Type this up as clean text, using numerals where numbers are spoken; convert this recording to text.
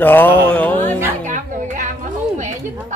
Trời ơi. Cạp đùi gà mà hôn mẹ dính.